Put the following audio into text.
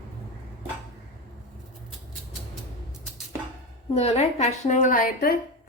ഇതുപോലെ കഷ്ണങ്ങളായിട്ട്.